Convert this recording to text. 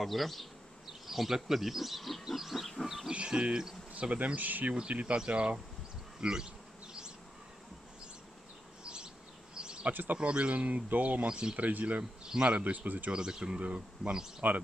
Fagure, complet clădit și să vedem și utilitatea lui. Acesta probabil în 2, maxim 3 zile, n-are 12 ore de când, ba nu, are.